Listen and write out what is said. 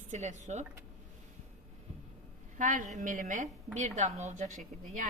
Distile su. Her milime bir damla olacak şekilde. Yani